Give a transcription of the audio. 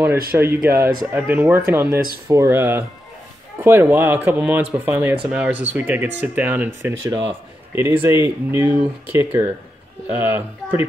I wanted to show you guys, I've been working on this for quite a while, a couple months, but finally had some hours this week I could sit down and finish it off. It is a new kicker. Pretty